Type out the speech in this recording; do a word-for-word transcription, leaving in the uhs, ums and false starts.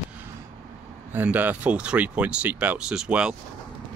And uh, full three-point seat belts as well.